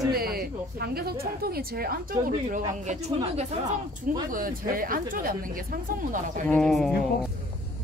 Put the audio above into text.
근데 방계석 총통이 제일 안쪽으로 들어간 게 중국은 제일 안쪽에 앉는 게 상성 문화라고 알려져 있어서.